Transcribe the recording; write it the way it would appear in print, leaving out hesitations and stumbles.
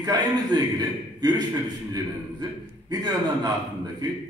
Hikayemizle ilgili görüş ve düşüncelerinizi videonun altındaki